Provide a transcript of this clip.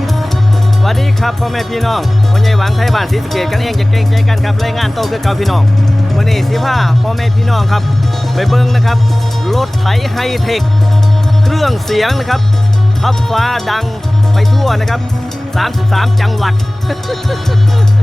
สวัสดีครับพ่อแม่พี่น้องพ่อใหญ่หวังไทยบ้านศรีสะเกษกันเองจะเกรงใจกันครับรายงานโตคือเก่าพี่น้องมื้อนี้สิพาพ่อแม่พี่น้องครับ ไปเบิ้งนะครับรถไถไฮเทค เครื่องเสียงนะครับ พับฟ้าดังไปทั่วนะครับ 33 จังหวัด